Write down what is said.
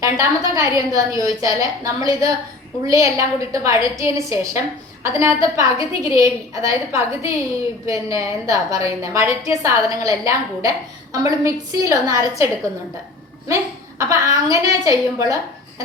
രണ്ടാമത്തെ കാര്യം എന്താണെന്ന് ചോദിച്ചാൽ, നമ്മളിത് ഉള്ളിയെല്ലാം കൂടിയിട്ട് വഴറ്റിയതിന് ശേഷം അതിനകത്ത് പകുതി ഗ്രേവി, അതായത് പകുതി പിന്നെ എന്താ പറയുന്നത്, വഴറ്റിയ സാധനങ്ങളെല്ലാം കൂടെ നമ്മൾ മിക്സിയിലൊന്ന് അരച്ചെടുക്കുന്നുണ്ട്. അപ്പം അങ്ങനെ ചെയ്യുമ്പോൾ.